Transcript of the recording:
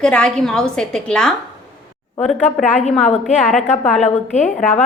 ராகி மாவு சேர்த்துக்கலாம். 1 கப் ராகி மாவுக்கு அரை கப் அளவுக்கு ரவா.